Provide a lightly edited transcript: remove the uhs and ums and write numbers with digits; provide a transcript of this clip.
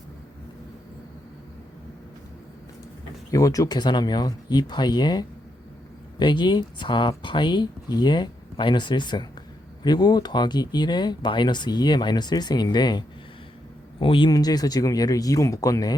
이거 쭉 계산하면 2파이에 빼기 4파이 2의 마이너스 1승 그리고 더하기 1에 마이너스 2의 마이너스 1승인데 이 문제에서 지금 얘를 2로 묶었네.